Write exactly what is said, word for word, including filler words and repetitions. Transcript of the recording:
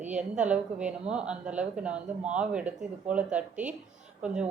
எந்த அளவுக்கு வேணுமோ அந்த அளவுக்கு நான் வந்து மாவு எடுத்து இது போல் தட்டி கொஞ்சம்.